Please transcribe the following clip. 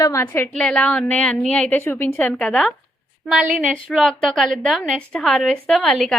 మా చెట్లు ఎలా ఉన్నాయి అన్నీ అయితే చూపించాను కదా. మళ్ళీ నెక్స్ట్ వ్లాగ్తో కలుద్దాం, నెక్స్ట్ హార్వెస్ట్తో మళ్ళీ.